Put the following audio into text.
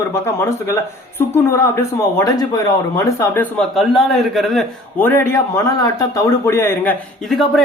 ஒரு பக்கம் மனசுக்குள்ள சுக்கு நூறா அப்படியே சும்மா உடஞ்சு போயிடும். ஒரு மனுஷன் அப்படியே சும்மா கல்லால இருக்கிறது ஒரே அடியா மணலாட்டம் தவிடு பொடியா இருங்க. இதுக்கப்புறம்.